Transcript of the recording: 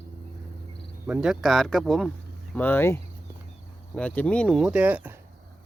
บรรยากาศครับผมหมาย น่าจะมีหนูแต่